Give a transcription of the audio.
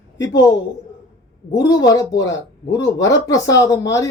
இப்போது குரு வர போகிறார். குரு வரப்பிரசாதம் மாதிரி.